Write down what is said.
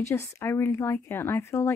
I really like it, and I feel like